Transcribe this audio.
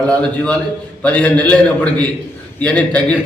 ఆలోచించాలి. 15 నెలలు అయినప్పటికీ ఇవన్నీ తగ్గి.